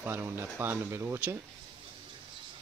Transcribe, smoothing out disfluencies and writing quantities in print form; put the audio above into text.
Fare un pan veloce.